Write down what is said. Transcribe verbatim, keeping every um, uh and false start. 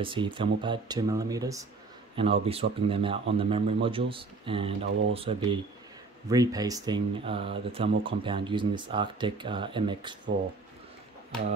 C thermal pad, two millimeters, and I'll be swapping them out on the memory modules, and I'll also be repasting uh, the thermal compound using this Arctic uh, M X four. Uh,